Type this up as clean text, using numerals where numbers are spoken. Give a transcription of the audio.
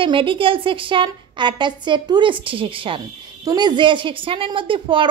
Medical section আর একটা হচ্ছে tourist section. তুমি যে সেকশানের মধ্যে পড়ো।